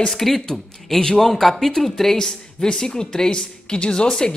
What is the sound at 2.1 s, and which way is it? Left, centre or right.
Speech, left.